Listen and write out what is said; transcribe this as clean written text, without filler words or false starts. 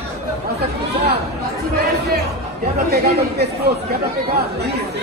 Passa cruzado. Quebra a pegada no pescoço, quebra a pegada. Isso.